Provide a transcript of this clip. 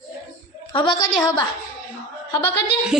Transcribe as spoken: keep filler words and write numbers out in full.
હબા કર દે, હબા હબા કર દે.